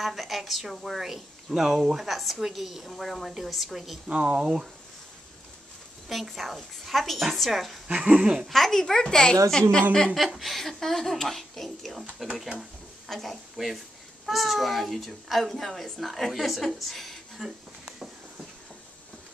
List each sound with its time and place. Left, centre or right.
0.0 s a child's voice: centre
4.1 s speech: right
6.0 s a child's voice: centre
7.9 s speech: right
8.5 s speech: centre
10.3 s a child's voice: centre
17.4 s a sound: centre